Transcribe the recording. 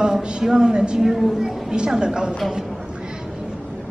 希望能进入理想的高中。